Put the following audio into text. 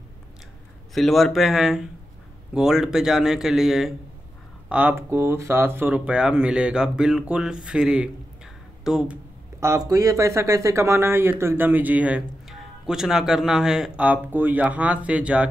Silver पे हैं, gold पे जाने के लिए आपको 700 रुपया मिलेगा बिल्कुल फ्री। तो आपको ये पैसा कैसे कमाना है, ये तो एकदम इजी है, कुछ ना करना है आपको। यहाँ से जा।